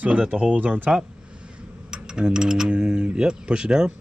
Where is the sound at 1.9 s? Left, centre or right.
Centre.